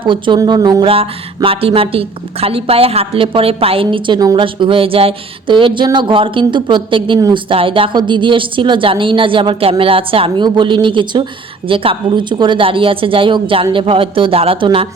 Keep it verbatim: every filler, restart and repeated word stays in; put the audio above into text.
প্রচণ্ড নোংরা, মাটি মাটি, খালি পায়ে হাঁটলে পরে পায়ের নিচে নোংরা হয়ে যায়। তো এর জন্য ঘর কিন্তু প্রত্যেক দিন মুছতে হয়। দেখো দিদি এসেছিলো, জানেই না যে আমার ক্যামেরা আছে, আমিও বলিনি কিছু, যে কাপড় উঁচু করে দাঁড়িয়ে আছে। যাই হোক, জানলে হয়তো দাঁড়াতো না।